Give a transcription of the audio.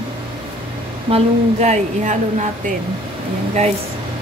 Malunggay, ihalo natin. Ayan guys.